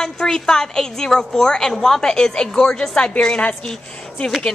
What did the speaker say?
35804, and Wampa is a gorgeous Siberian Husky. See if we can